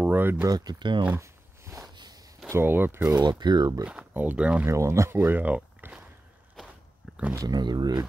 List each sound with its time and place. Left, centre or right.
0.0 s speech: right
0.5 s speech: right
1.2 s a sound: right
2.5 s speech: right
3.2 s speech: right
4.1 s speech: right
4.6 s speech: right; by 6.0 s centre
7.4 s speech: right